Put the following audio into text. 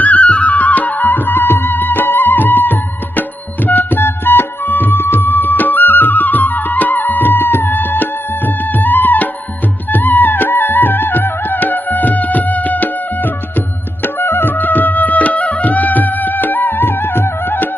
(no speech)